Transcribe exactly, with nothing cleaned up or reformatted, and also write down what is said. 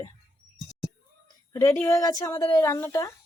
Ready হয়ে গেছে আমাদের এই রান্নাটা।